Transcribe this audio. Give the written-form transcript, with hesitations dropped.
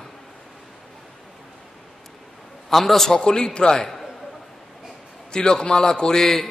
আমরা সকলেই প্রায় তিলকমালা করে।